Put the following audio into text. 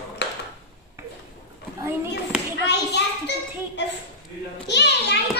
I need to take off the sticky tape. Yay, I